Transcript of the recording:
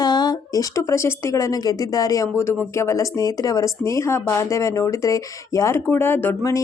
ಎಷ್ಟು ಪ್ರಶಸ್ತಿಗಳನ್ನು ಗೆದ್ದಿದ್ದಾರೆ ಎಂಬುದು ಮುಖ್ಯವಲ್ಲ ಸ್ನೇಹಿತರೆ, ಅವರ ಸ್ನೇಹ ಬಾಂಧವ್ಯ ನೋಡಿದರೆ ಯಾರು ಕೂಡ ದೊಡ್ಡಮನಿ.